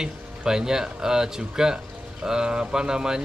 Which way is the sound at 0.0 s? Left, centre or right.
Centre.